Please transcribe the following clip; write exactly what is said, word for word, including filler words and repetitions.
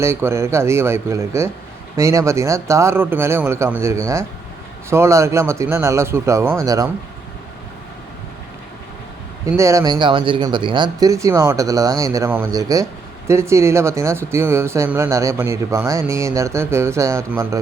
விலை குறையிறதுக்கு அதிக வாய்ப்புகள் இருக்குது. மெயினாக பார்த்தீங்கன்னா தார் ரோட்டு மேலே உங்களுக்கு அமைஞ்சிருக்குங்க. சோலாருக்கெலாம் பார்த்தீங்கன்னா நல்லா சூட் ஆகும் இந்த இடம். இந்த இடம் எங்கே அமைஞ்சிருக்குன்னு பார்த்தீங்கன்னா திருச்சி மாவட்டத்தில் தாங்க இந்த இடம் அமைஞ்சிருக்கு. திருச்சியில பார்த்தீங்கன்னா சுற்றியும் விவசாயம்லாம் நிறைய பண்ணிகிட்டு இருப்பாங்க. நீங்கள் இந்த இடத்துல விவசாயம் பண்ணுற.